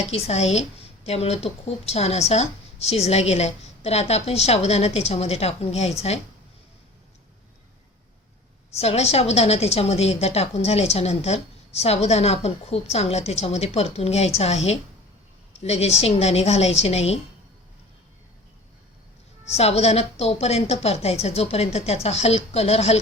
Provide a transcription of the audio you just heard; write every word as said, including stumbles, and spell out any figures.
किस आहे, त्यामुळे तो खूप छान असा शिजला गेला आहे. तर आता आपण साबुदाणा त्याच्यामध्ये टाकून घ्यायचा आहे. सगळा साबुदाणा त्याच्यामध्ये एकदा टाकून झाल्याच्या नंतर साबुदाणा आपण खूप चांगला त्याच्यामध्ये परतून घ्यायचा आहे. लगेच शेंगदाणे घालायचे नाही. साबुदाणा तोपर्यंत परतायचा जोपर्यंत त्याचा हल कलर हल.